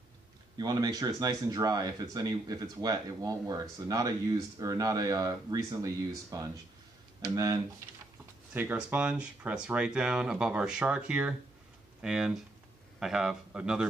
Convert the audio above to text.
You want to make sure it's nice and dry. If it's wet, it won't work. So not a used or not a recently used sponge. And then take our sponge, press right down above our shark here, and I have another.